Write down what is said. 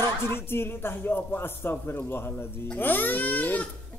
Cilik-cilik tah ya apa, astagfirullahaladzim.